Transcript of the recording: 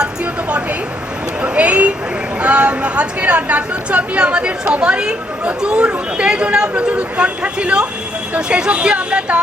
আত্মীয় তো বটেই। তো এই আজকের নাট্যোৎসব নিয়ে আমাদের সবারই প্রচুর উত্তেজনা, প্রচুর উৎকণ্ঠা ছিল। তো শেষ অবধি আমরা তা